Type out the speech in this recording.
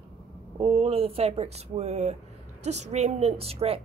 All of the fabrics were just remnant scrap.